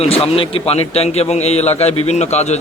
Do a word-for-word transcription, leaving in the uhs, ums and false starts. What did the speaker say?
সামনে একটি পানির ট্যাঙ্ক এবং এই এলাকায় বিভিন্ন কাজ হয়েছে।